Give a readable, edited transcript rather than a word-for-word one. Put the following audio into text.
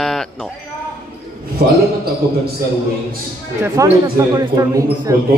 No. Fallo in attacco per Star Wings. Cioè, fallo in attacco per Star Wings. Col.